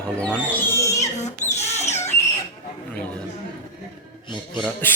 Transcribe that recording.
হনুমান, মুখ পুরা।